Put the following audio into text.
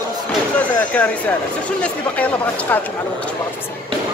كرسالة surtout الناس اللي باقي يلاه باغا تقاتل مع الوقت وباغا توصل.